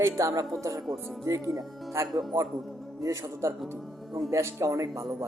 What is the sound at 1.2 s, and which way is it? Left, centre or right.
Speech, right.